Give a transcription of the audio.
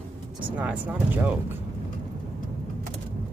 It's not a joke.